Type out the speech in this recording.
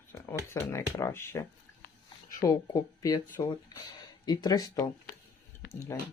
Оце найкраще. Шовку 500 і 300. Глянь.